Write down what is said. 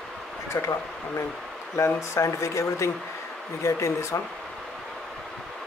etc. I mean lens, scientific, everything we get in this one.